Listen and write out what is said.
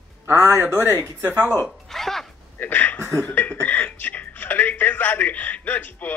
Ai, adorei. O que que você falou? Falei pesado. Não, tipo,